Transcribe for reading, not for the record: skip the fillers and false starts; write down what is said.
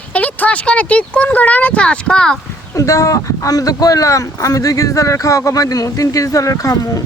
এটি থস করে তুই কোন গোড়ানে থস ক? দেখো, আমি তো কইলাম আমি 2 কেজি চালের খাওয়া কমাই দিব, 3 কেজি চালের খামু।